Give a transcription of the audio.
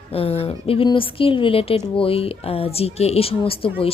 বিভিন্ন skill related বই, GK, এই সমস্ত বই।